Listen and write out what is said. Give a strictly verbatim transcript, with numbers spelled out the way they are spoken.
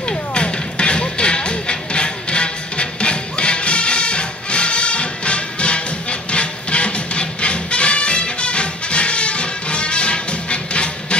よ。